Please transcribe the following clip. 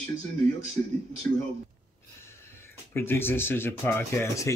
In New York City to help. Prediction Decision Podcast. Hey.